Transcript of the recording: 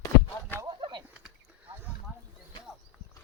આવો તમે.